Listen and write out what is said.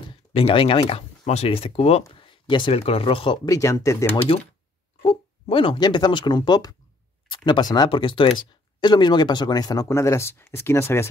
Venga, venga, venga. Vamos a abrir este cubo. Ya se ve el color rojo brillante de Moyu. Bueno, ya empezamos con un pop. No pasa nada porque esto es lo mismo que pasó con esta, ¿no? Que una de las esquinas había